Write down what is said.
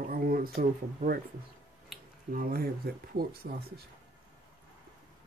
I want some for breakfast, and all I have is that pork sausage.